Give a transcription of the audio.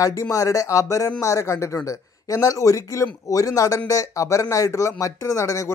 നടിമാരുടെ അപരന്മാരെ കണ്ടിട്ടുണ്ട്. എന്നാൽ ഒരിക്കലും ഒരു നടന്റെ അപരനായിട്ടുള്ള മറ്റൊരു നടനെ